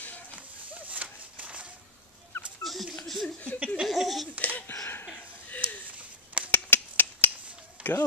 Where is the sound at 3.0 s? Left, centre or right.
Centre.